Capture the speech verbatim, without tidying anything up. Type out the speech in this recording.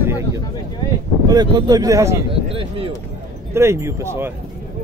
Aqui, ó. Olha quanto dois bezerros assim? três mil. três mil, pessoal.